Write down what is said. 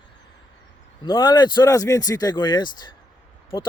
No ale coraz więcej tego jest. Po